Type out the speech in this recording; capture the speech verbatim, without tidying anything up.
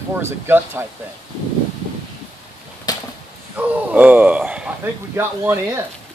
For is a gut type thing. Oh, Uh. I think we got one in.